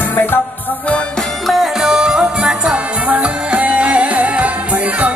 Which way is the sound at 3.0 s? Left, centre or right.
Right.